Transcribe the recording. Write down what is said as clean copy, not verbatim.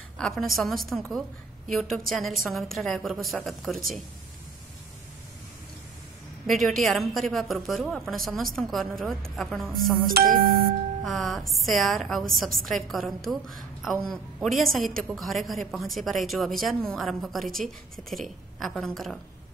ଆପଣ ସମସ୍ତଙ୍କୁ YouTube channel Sanghamitra ରାୟଗୁରୁକୁ ସ୍ୱାଗତ କରୁଛି। ଭିଡ଼ିଓଟି ଆରମ୍ଭ କରିବା ପୂର୍ବରୁ ଆପଣ ସମସ୍ତଙ୍କୁ ଅନୁରୋଧ, ଆପଣ ସମସ୍ତେ ସେୟାର ଆଉ ସବସ୍କ୍ରାଇବ୍ କରନ୍ତୁ। ଆଉ ଓଡ଼ିଆ ସାହିତ୍ୟକୁ ଘରେ ଘରେ ପହଞ୍ଚାଇବାର ଏଇ ଯେଉଁ ଅଭିଯାନ ମୁଁ ଆରମ୍ଭ କରିଛି, ସେଥିରେ ଆପଣଙ୍କର।